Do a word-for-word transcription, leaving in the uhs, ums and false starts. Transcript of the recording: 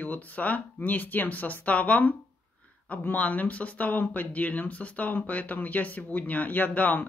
Не с тем составом, обманным составом, поддельным составом. Поэтому я сегодня я дам.